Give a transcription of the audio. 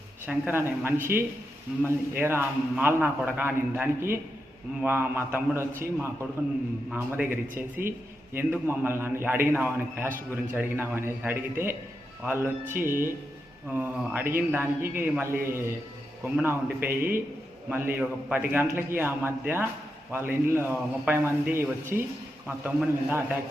శంకర్ అనే మనిషి మమ్మల్ని ఏరా మాలనా కొడకా అని దానికి మా తమ్ముడు వచ్చి మా కొడుకుని మా అమ్మ దగ్గర ఇచ్చేసి, ఎందుకు మమ్మల్ని అడిగినావా అని, క్యాస్ట్ గురించి అడిగినావా అనేసి అడిగితే వాళ్ళు వచ్చి అడిగిన దానికి మళ్ళీ గమ్మున ఉండిపోయి మళ్ళీ ఒక 10 గంటలకి ఆ మధ్య వాళ్ళ ఇంట్లో 30 మంది వచ్చి మా తమ్ముని మీద అటాక్.